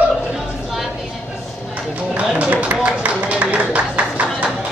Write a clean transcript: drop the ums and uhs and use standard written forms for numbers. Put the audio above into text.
No one's laughing. It's fine. Millennial culture right here.